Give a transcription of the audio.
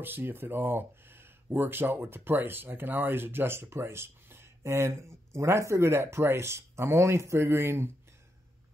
See if it all works out with the price. I can always adjust the price. And when I figure that price, I'm only figuring